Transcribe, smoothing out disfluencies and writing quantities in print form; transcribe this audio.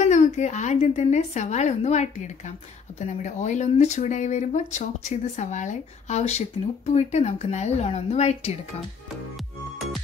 നമുക്ക് ആദ്യം തന്നെ സവാള ഒന്ന് വാട്ടിയെടുക്കാം. അപ്പോൾ നമ്മുടെ ഓയിൽ ഒന്ന് ചൂടായി വരുമ്പോൾ ചോപ്പ് ചെയ്ത സവാള ആവശ്യത്തിന് ഉപ്പ് വിട്ട് നമുക്ക് നല്ലോണം ഒന്ന് വഴറ്റിയെടുക്കാം.